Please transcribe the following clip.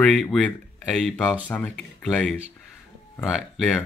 With a balsamic glaze. Right, Leo.